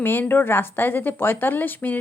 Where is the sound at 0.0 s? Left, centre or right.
Left.